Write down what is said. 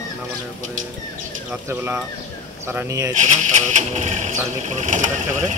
নামানোর পরে রাত্রেবেলা তারা নিয়ে আইতো না, তারা কোনো ধার্মিক কোনো কিছু থাকতে পারে।